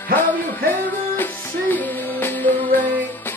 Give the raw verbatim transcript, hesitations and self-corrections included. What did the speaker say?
Have you ever seen the rain?